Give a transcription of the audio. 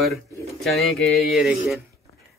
और चने के ये देखिए।